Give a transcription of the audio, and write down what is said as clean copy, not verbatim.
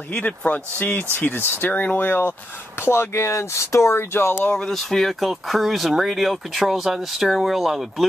Heated front seats, heated steering wheel, plug-in, storage all over this vehicle, cruise and radio controls on the steering wheel, along with